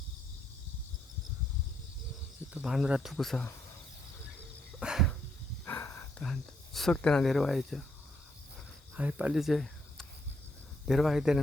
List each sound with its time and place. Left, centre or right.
2.6 s speech: centre
3.0 s speech: centre
4.8 s a sound: right
5.6 s a sound: left
6.2 s speech: centre
9.0 s speech: right
9.3 s speech: centre
10.8 s speech: centre